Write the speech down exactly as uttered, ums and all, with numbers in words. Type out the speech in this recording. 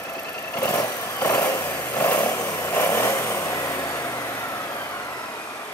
(no speech)